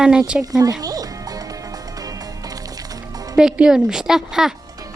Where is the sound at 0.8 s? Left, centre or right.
Right.